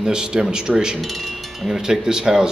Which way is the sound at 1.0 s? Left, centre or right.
Centre.